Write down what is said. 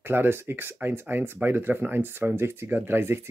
Klares X 1-1, beide treffen 1,62er, 360.